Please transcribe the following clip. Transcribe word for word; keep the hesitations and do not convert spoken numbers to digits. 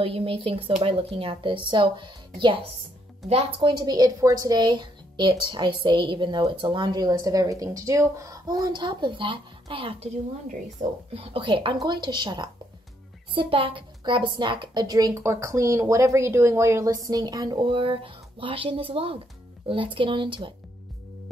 You may think so by looking at this. So yes, that's going to be it for today. It, I say, even though it's a laundry list of everything to do. Oh, on top of that, I have to do laundry. So, okay, I'm going to shut up. Sit back, grab a snack, a drink, or clean, whatever you're doing while you're listening and or watching this vlog. Let's get on into it.